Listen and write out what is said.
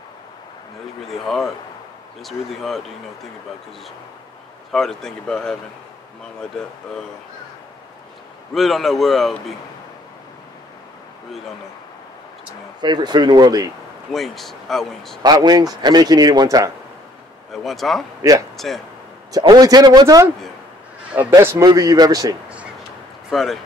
It's really hard. It's really hard to think about, because it's hard to think about having a mom like that. Really don't know where I would be. Really don't know. To be honest. Favorite food in the world to eat? Wings. Hot wings. Hot wings? How many can you eat at one time? At one time? Yeah. 10. Only 10 at one time? Yeah. Best movie you've ever seen? Friday.